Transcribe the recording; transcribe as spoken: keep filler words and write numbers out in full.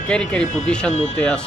केड़ी केड़ी पोजीशन उत्ते।